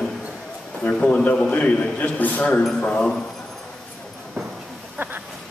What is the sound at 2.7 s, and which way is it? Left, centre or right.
Speech, left.